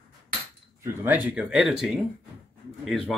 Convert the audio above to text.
Through the magic of editing, here's one.